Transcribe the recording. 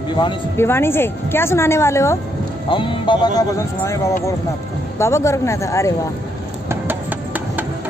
भिवानी से। भिवानी से। क्या सुनाने वाले हो? हम बाबा का भजन सुनाए, बाबा गोरखनाथ का। बाबा गोरखनाथ, अरे वाह।